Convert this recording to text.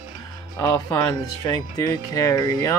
I'll find the strength to carry